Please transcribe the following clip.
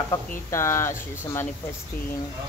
Pakita, she's manifesting.